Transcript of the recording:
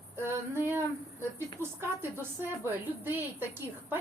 Не підпускати до себе людей таких.